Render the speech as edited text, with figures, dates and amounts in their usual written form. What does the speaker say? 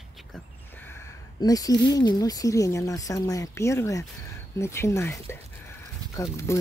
На сирени, но сирень, она самая первая начинает как бы.